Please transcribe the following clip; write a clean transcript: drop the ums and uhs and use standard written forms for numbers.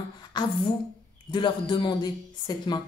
À vous de leur demander cette main.